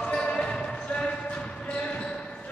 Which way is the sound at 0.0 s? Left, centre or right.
Centre.